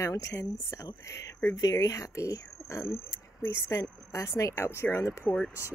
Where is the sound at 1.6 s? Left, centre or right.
Left.